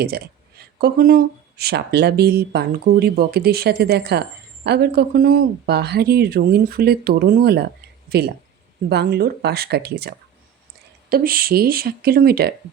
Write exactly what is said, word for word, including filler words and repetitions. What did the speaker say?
যায়। কখনো শাপলা বিল, পানকৌড়ি বকেদের সাথে দেখা, আবার কখনো বাহারি রঙিন ফুলের তোরণওয়ালা ভিলা বাংলোর পাশ কাটিয়ে যাওয়া। তবে শেষ এক কিলোমিটার।